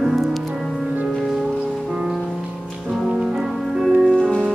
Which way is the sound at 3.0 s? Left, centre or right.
Centre.